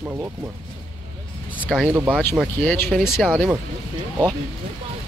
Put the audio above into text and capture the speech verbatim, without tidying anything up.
Maluco, mano. Esse carrinho do Batman aqui é diferenciado, hein, mano. Ó.